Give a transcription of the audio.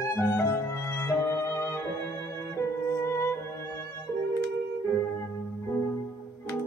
(no speech)